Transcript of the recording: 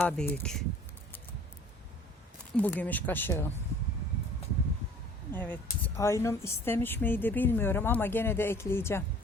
Büyük. Bu gümüş kaşığım. Evet, Aynum istemiş miydi bilmiyorum ama gene de ekleyeceğim.